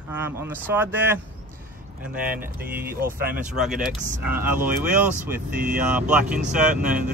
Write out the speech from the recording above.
On the side there. And then the all famous RuggedX alloy wheels with the black insert and the